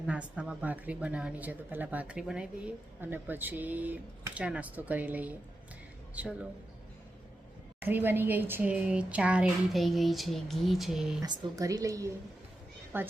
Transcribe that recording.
નાસ્તામાં ભાખરી બનાવવાની છે, તો પહેલાં ભાખરી બનાવી દઈએ અને પછી ચા નાસ્તો કરી લઈએ. ચલો, ભાખરી બની ગઈ છે, ચા રેડી થઈ ગઈ છે, ઘી છે, નાસ્તો કરી લઈએ. પછી.